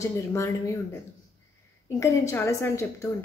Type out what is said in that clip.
నిర్మాణమే ఉండదు. ఇంకా నేను చాలాసార్లు చెప్తూ ఉంటాను.